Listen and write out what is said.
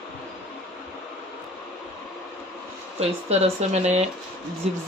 तो इस तरह से मैंने।